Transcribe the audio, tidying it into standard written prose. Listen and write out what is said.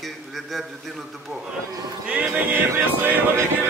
Веде людину до Бога. И ныне и присно и во веки.